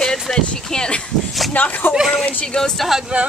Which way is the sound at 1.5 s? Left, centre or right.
Left.